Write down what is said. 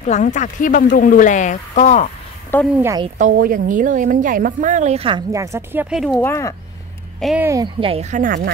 หลังจากที่บำรุงดูแลก็ต้นใหญ่โตอย่างนี้เลยมันใหญ่มากๆเลยค่ะอยากจะเทียบให้ดูว่า เอ๊ะใหญ่ขนาดไหน